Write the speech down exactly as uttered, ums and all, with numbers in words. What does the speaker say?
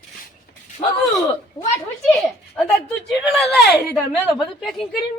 મગુ. હુવા ઢોલજી. અંદાજ તું ચીડલા જાય રીતા, મેં તો બધું પેકિંગ કરીને.